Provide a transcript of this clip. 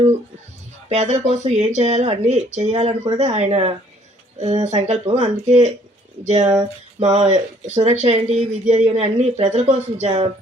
పేదల కోసం ఏం చేయాలో అన్నీ చేయాలనుకున్నదే ఆయన సంకల్పం. అందుకే మా సురక్ష ఏంటి, విద్య దీవెన అన్నీ ప్రజల కోసం.